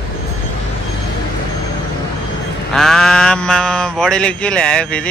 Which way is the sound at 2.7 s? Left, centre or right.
Centre.